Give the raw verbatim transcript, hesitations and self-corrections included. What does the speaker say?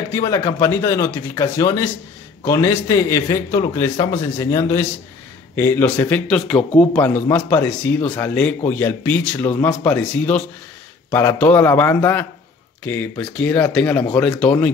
Activa la campanita de notificaciones. Con este efecto lo que les estamos enseñando es eh, los efectos que ocupan, los más parecidos al eco y al pitch, los más parecidos para toda la banda que pues quiera, tenga a lo mejor el tono.